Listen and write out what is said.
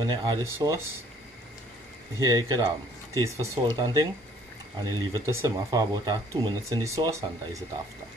When you add the sauce, here you can taste for salt and thing, and you leave it to simmer for about 2 minutes in the sauce and dice it after.